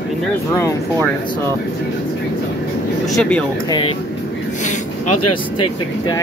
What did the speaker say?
And there's room for it, so it should be okay. I'll just take the